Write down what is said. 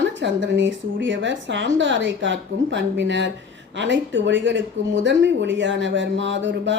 சந்திரனை சூடியவர். சார்ந்தாரை காக்கும் பண்பினர். அனைத்து ஒளிகளுக்கும் முதன்மை ஒளியானவர். மாதொரு.